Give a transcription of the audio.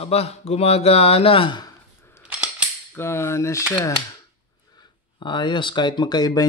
Aba, gumagana. Gana siya. Ayos, kahit magkaiba.